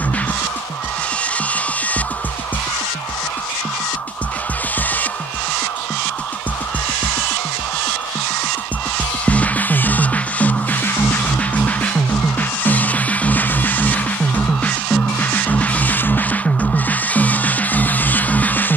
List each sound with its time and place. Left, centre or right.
9.2 s music: left